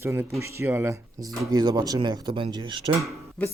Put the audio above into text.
Strony puści, ale z drugiej zobaczymy, jak to będzie jeszcze.